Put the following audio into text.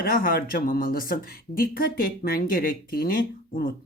harcamamalısın. Dikkat etmen gerektiğini unutma.